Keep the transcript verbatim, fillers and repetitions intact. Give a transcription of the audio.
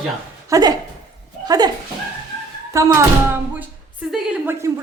Hadi. Hadi. Tamam bu iş. Siz de gelin bakayım buraya.